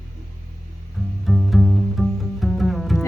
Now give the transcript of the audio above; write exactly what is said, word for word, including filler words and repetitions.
(no speech)